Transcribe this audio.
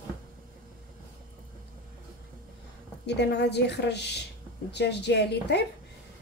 إذا غادي يخرج الدجاج ديالي طيب.